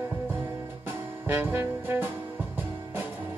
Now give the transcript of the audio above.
(no speech)